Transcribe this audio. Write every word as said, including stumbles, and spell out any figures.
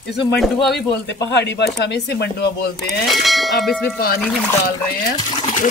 इसमें मंडुआ भी बोलते हैं, पहाड़ी भाषा में इसे मंडुआ बोलते हैं। अब इसमें पानी हम डाल रहे हैं।